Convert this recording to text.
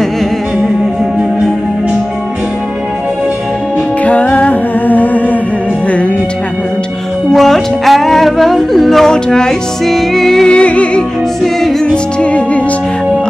Content, whatever lot I see, since 'tis